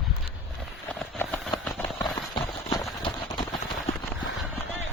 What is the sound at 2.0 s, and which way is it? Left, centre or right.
Run, centre.